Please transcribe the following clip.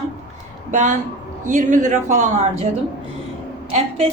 Ben 20 lira falan harcadım. Enfes.